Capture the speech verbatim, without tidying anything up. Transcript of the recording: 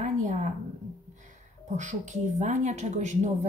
Poszukiwania czegoś nowego.